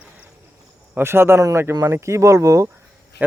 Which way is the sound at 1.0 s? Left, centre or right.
Right.